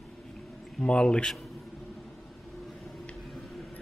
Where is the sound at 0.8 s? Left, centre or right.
Centre.